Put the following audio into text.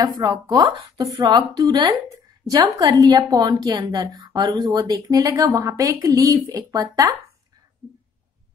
Frog को, तो frog तुरंत जंप कर लिया पॉन्ड के अंदर और वो देखने लगा वहां पे एक लीफ, एक पत्ता।